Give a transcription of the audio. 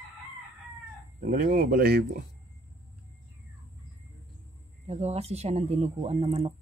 Tanggalin mo balahibo. Gagawa kasi siya ng dinuguan na manok.